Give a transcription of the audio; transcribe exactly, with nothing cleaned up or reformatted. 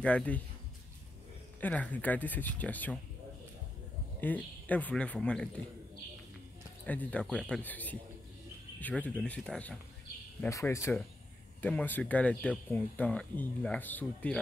Regardez, elle a regardé cette situation et elle voulait vraiment l'aider. Elle dit d'accord, il n'y a pas de souci. Je vais te donner cet argent. Mes frères et sœurs, tellement ce gars était content, il a sauté.